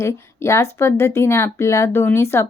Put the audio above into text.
याच पद्धतीने आपल्याला दोन्ही.